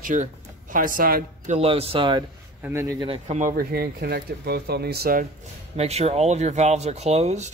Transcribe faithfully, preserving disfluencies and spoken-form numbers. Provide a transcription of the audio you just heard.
Your high side, your low side, and then you're gonna come over here and connect it both on these side. Make sure all of your valves are closed.